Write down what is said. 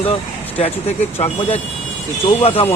Statue থেকে চকবাজার চৌমাথা।